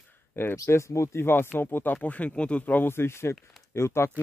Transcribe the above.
Peço motivação por estar postando conteúdo pra vocês sempre. Eu tá com